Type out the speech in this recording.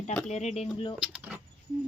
आपले red and glow.